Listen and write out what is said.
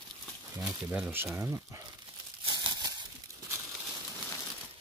Che è anche bello sano.